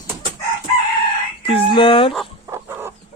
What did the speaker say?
Kızlar.